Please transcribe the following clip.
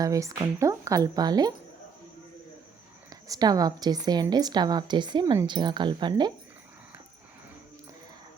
వేసుకుంటూ కలపాలి. Stove off చేసేయండి. స్టవ్ ఆఫ్ చేసి మంచిగా కలపండి.